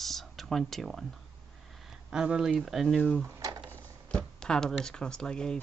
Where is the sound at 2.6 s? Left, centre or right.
Centre.